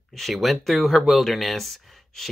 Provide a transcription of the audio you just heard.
She went through her wilderness.